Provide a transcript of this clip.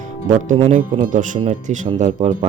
বর্তমানেও কোনো দর্শনার্থী সন্ধ্যার পর।